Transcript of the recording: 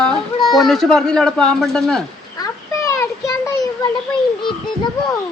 പൊന്നിച്ച് പറഞ്ഞില്ല അവിടെ പാമ്പുണ്ടെന്ന്. പേടിക്കണ്ട, ഇവിടെ. ഇതില് പോകും.